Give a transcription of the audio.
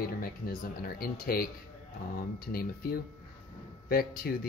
Mechanism, and our intake, to name a few. Back to